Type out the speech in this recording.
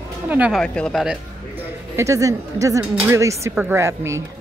I don't know how I feel about it. It doesn't really super grab me.